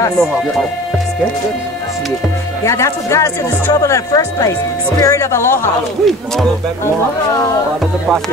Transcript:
Aloha. Yeah, that's what got us in this trouble in the first place. Spirit of aloha. Aloha.